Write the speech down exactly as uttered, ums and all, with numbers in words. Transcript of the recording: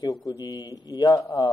送りや。